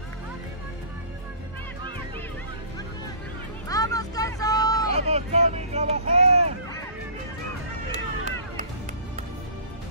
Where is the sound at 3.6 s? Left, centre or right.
Centre.